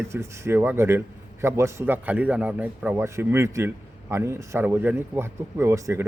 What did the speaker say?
सेवा घडेल. ह्या बससुद्धा खाली जाणार नाहीत, प्रवासी मिळतील आणि सार्वजनिक वाहतूक व्यवस्थेकडे.